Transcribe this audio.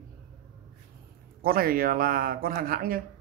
Con này là con hàng hãng nhé.